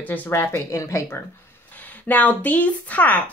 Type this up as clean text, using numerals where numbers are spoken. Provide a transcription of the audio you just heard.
Just wrap it in paper. Now these tops.